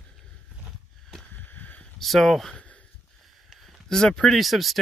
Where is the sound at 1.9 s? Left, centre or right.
Centre.